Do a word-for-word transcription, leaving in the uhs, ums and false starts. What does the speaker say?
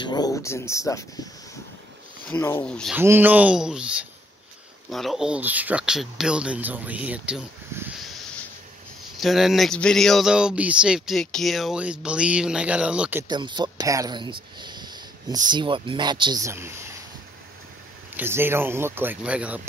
Roads and stuff. Who knows? Who knows? A lot of old structured buildings over here too. Till the next video though, be safe, take care, always believe, and I gotta look at them foot patterns and see what matches them. 'Cause they don't look like regular.